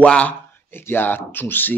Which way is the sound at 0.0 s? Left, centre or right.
Centre.